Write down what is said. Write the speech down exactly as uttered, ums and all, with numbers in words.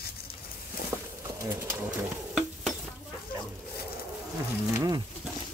เออโอเค อื้อหือ